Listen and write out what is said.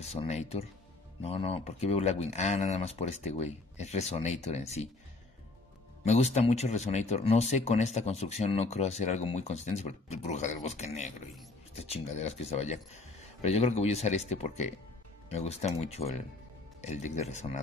Resonator. No, no, ¿por qué veo Blackwing? Ah, nada más por este güey. Es Resonator en sí. Me gusta mucho Resonator. No sé, con esta construcción no creo hacer algo muy consistente. Porque Bruja del Bosque Negro y estas chingaderas que usaba Jack. Pero yo creo que voy a usar este porque me gusta mucho el deck de Resonador.